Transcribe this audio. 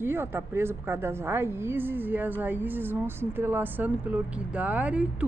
Aqui, ó, tá presa por causa das raízes e as raízes vão se entrelaçando pelo orquidário e tudo.